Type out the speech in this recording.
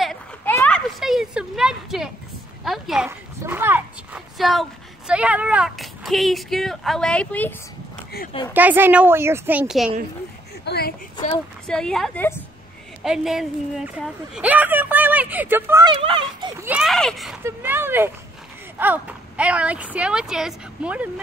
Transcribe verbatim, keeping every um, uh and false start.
And I will show you some magics. Okay, so watch. So, so you have a rock. Can you scoot away, please? Guys, I know what you're thinking. Okay, so so you have this, and then you gonna tap it. And I'm gonna fly away! To fly away! Yay! The melon! Oh, and I like sandwiches more than.